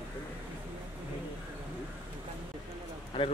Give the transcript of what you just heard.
అరే.